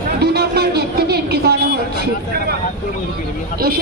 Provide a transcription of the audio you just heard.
2 নম্বর gate থেকে entry করানো হচ্ছে। এসে।